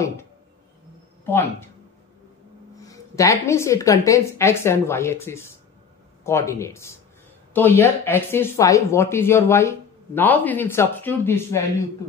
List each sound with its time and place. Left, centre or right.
1.2 s speech: centre
2.8 s speech: centre